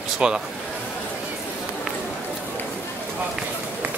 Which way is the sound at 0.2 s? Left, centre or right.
Centre.